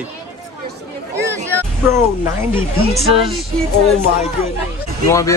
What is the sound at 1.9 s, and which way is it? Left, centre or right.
Speech, centre.